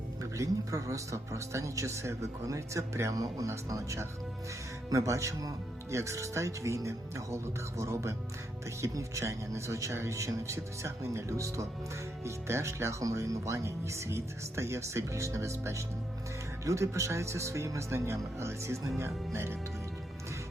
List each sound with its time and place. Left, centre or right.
0.2 s speech: right
3.7 s speech: right
5.9 s speech: right